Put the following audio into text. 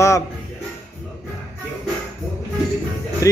3.